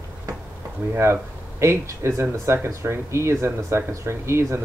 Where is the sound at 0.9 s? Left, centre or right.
Right.